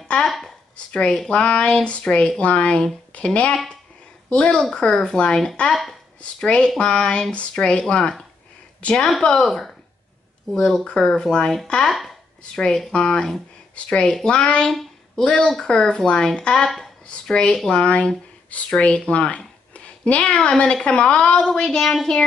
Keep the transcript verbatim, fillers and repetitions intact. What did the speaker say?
Up, straight line, straight line, connect, little curved line up, straight line, straight line. Jump over, little curved line up, straight line, straight line, little curved line up, straight line, straight line. Now I'm gonna come all the way down here.